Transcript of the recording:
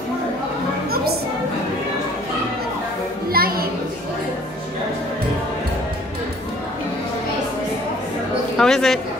Oops. Lying. How is it?